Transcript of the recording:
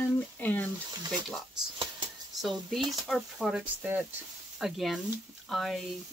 And Big Lots. So these are products that, again, I